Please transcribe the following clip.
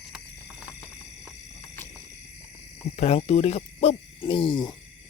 มีพรางตัวด้วยครับปุ๊บนี่